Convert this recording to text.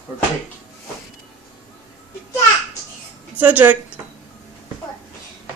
Or Jake. Jack. Cedric. What?